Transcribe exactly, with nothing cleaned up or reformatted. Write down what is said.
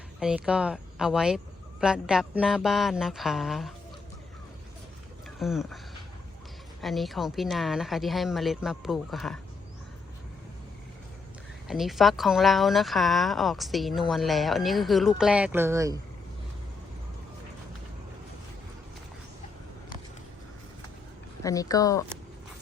อันนี้ก็เอาไว้ประดับหน้าบ้านนะคะ อืม อันนี้ของพี่นานะคะ ที่ให้เมล็ดมาปลูกอะค่ะ อันนี้ฟักของเรานะคะ ออกสีนวลแล้ว อันนี้ก็คือลูกแรกเลย อันนี้ก็